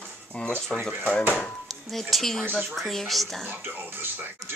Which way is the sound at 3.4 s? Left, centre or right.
Right.